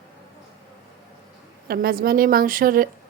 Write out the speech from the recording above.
আর মেজবানি মাংসের।